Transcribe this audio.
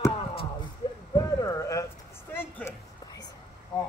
He's getting better at stinking.